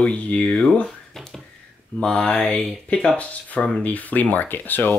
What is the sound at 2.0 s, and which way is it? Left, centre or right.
Speech, left.